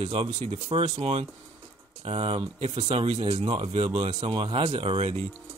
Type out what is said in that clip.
Is obviously the first one. If for some reason it's not available and someone has it already,